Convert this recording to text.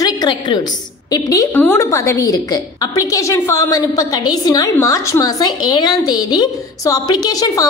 Recruits, இப்படி 3 பதவி இருக்கு. அப்ளிகேஷன் ஃபார்ம் அனுப்ப கடைசி நாள் மார்ச் மாதம் 7ஆம் தேதி. So application form